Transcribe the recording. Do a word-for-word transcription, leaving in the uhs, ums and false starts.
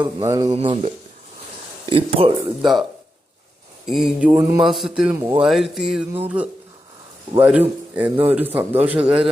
നൽകുന്നുണ്ട്. ഇപ്പോൾ ഇതാ ഈ ജൂൺ മാസത്തിൽ മൂവായിരത്തി ഇരുന്നൂറ് വരും എന്നൊരു സന്തോഷകര.